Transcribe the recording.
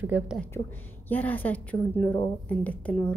ገብታችሁ የራሳችሁን ኑሮ እንድትኖሩ።